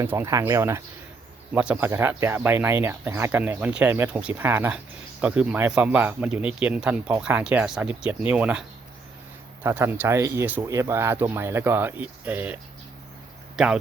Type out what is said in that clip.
ทั้งสองข้างแล้วนะ วัดสัมผัสกระทะแต่ใบในเนี่ยไปหากันเนี่ยมันแค่เมตร65นะก็คือหมายความว่ามันอยู่ในเกณฑ์ท่านเพลาข้างแค่37 นิ้วนะ ถ้าท่านใช้ Isuzu FR ตัวใหม่แล้วก็